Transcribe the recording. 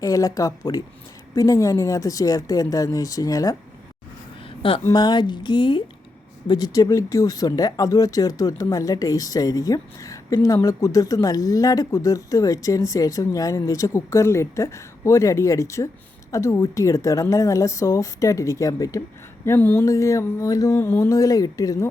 ഏലക്കാപ്പൊടി. പിന്നെ ഞാൻ ഇതിനകത്ത് ചേർത്ത് എന്താണെന്ന് വെച്ച് കഴിഞ്ഞാൽ Maggi vegetable cubes ഉണ്ട്, അതുകൂടെ ചേർത്ത് കൊടുത്താൽ നല്ല ടേസ്റ്റ് ആയിരിക്കും. പിന്നെ നമ്മൾ കുതിർത്ത് നല്ലതായിട്ട് കുതിർത്ത് വെച്ചതിന് ശേഷം ഞാൻ എന്താ വെച്ചാൽ കുക്കറിലിട്ട് ഒരടി അടിച്ച് അത് ഊറ്റിയെടുത്തതാണ്. അന്നേരം നല്ല സോഫ്റ്റായിട്ടിരിക്കാൻ പറ്റും. ഞാൻ 3 കിലോ ഇട്ടിരുന്നു.